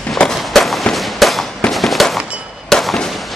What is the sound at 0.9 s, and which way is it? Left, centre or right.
Fireworks, centre.